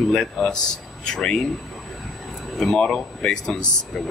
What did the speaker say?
Let us train the model based on the